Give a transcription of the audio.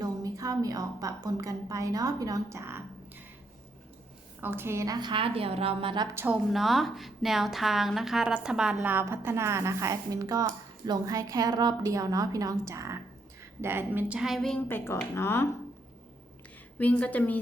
ลงมีเข้ามีออกปะปนกันไปเนาะพี่น้องจ๋า โอเคนะคะ เดี๋ยวเรามารับชมเนาะแนวทางนะคะ รัฐบาลลาวพัฒนานะคะแอดมินก็ลงให้แค่รอบเดียวเนาะพี่น้องจ๋า เดี๋ยวแอดมินจะให้วิ่งไปก่อนเนาะ วิ่งก็จะมี